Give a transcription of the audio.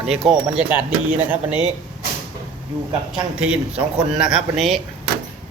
วันนี้ก็บรรยากาศดีนะครับ วันนี้ อยู่กับช่างทีนสองคนนะครับ วันนี้